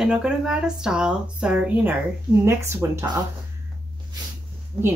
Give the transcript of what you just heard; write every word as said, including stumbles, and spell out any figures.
They're not gonna go out of style. So, you know, next winter, you